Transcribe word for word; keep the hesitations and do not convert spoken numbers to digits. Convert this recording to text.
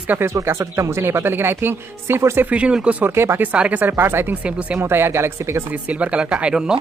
इसका फेस कैसा दिखता मुझे नहीं पता, लेकिन I think सिर्फ और सिर्फ फ्यूजन व्हील को छोड़ के बाकी सारे के सारे parts I think same to same होता है यार Galaxy Pegasus silver colour का, I don't know.